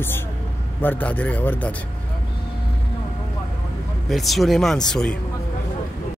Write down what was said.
Guardate, raga, guardate. Versione Mansory.